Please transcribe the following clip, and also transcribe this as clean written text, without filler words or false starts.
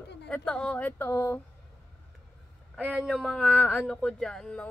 Ito oh, ito oh. Ayan yung mga ano ko dyan, mga